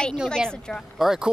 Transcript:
He likes to draw. All right, cool.